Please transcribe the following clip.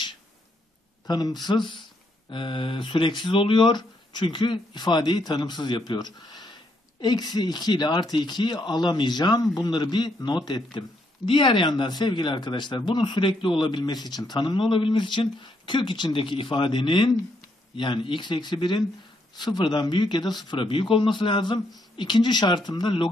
Tanımsız, süreksiz oluyor. Çünkü ifadeyi tanımsız yapıyor. Eksi 2 ile artı 2'yi alamayacağım. Bunları bir not ettim. Diğer yandan sevgili arkadaşlar, bunun sürekli olabilmesi için, tanımlı olabilmesi için kök içindeki ifadenin, yani x eksi 1'in sıfırdan büyük ya da sıfıra büyük olması lazım. İkinci şartımda.